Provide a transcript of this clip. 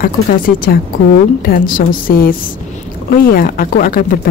Aku kasih jagung dan sosis. Oh iya, aku akan berbagi.